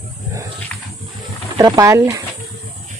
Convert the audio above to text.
Trapal.